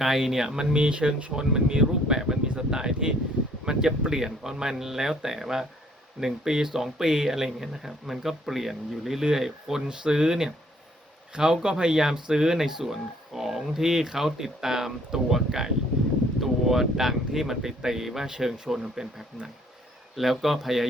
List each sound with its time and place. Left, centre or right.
0.0 s speech: centre
20.1 s speech: centre